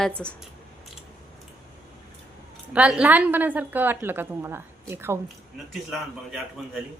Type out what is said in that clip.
लहानपणासारखं वाटलं का तुम्हाला ते खाऊन? नक्कीच लहानपणाची आठवण झाली.